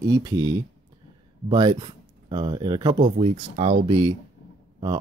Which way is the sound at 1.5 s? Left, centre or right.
Centre.